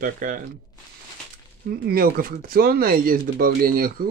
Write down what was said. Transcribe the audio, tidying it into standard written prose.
Такая мелкофракционная, есть добавление.